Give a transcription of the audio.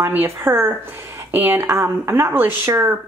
Me of her. And I'm not really sure.